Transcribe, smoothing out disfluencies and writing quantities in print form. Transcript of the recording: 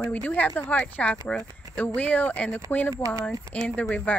We do have the heart chakra, the Wheel, and the Queen of Wands in the reverse.